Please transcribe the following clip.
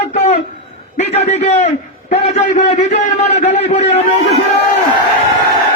নিজামীকে পরাজয় করে বিজয়ের মালা গলায় পরে আমরা এসেছিলাম।